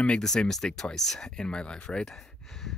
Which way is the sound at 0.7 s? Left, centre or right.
Left.